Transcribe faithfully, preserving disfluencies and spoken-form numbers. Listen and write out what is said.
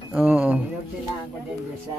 Oo. Inordinahan ko din doon sa